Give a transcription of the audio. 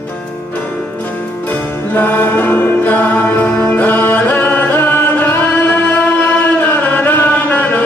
La, la, la, la, la, la, la, la, la.